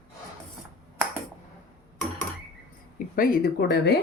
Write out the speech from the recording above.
இப்போ இது கூடவே